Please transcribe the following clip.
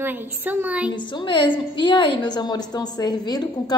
Não é isso, mãe? Isso mesmo. E aí, meus amores, estão servidos com